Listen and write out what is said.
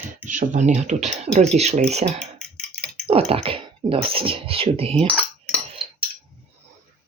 Щоб вони отут розійшлися. Отак, досить сюди.